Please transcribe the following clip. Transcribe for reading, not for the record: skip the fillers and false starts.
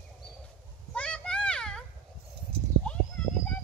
বাবা।